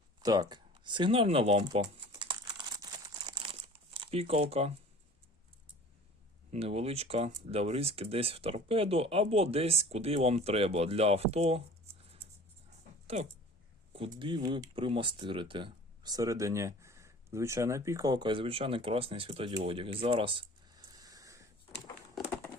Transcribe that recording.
Так, сигнальна лампа. Пікалка. Невеличка для врізки десь в торпеду або десь куди вам треба для авто. Так, куди ви примастирите. Всередині звичайна пікалка і звичайний красний світодіодик. Зараз.